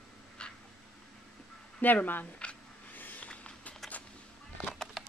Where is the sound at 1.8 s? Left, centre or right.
Left.